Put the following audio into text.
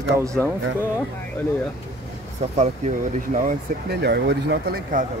Calzão ficou, ó, olha aí, ó. Só fala que o original é sempre melhor. O original tá lá em casa.